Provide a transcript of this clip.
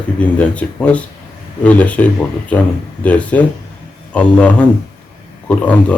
Dinden çıkmaz, öyle şey mi olur canım derse, Allah'ın Kur'an'da.